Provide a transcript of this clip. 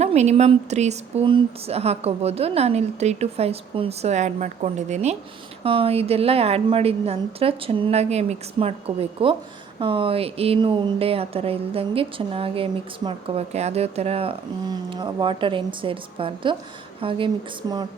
Minimum 3 spoons ಹಾಕೋಬೋದು. ನಾನಿಲ್ಲಿ 3 to 5 spoons add ಮಾಡ್ಕೊಂಡಿದ್ದೀನಿ. ಇದೆಲ್ಲ ಆ್ಯಡ್ ಮಾಡಿದ ನಂತರ ಚೆನ್ನಾಗಿ ಮಿಕ್ಸ್ ಮಾಡ್ಕೋಬೇಕು. ಏನು ಉಂಡೆ ಆ ಥರ ಇಲ್ದಂಗೆ ಚೆನ್ನಾಗಿ ಮಿಕ್ಸ್ ಮಾಡ್ಕೋಬೇಕು. ಯಾವುದೇ ಥರ ವಾಟರ್ ಏನು ಸೇರಿಸ್ಬಾರ್ದು. ಹಾಗೆ ಮಿಕ್ಸ್.